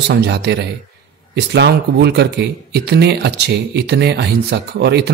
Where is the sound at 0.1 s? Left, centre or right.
Right.